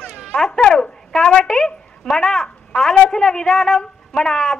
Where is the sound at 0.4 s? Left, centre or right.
Centre.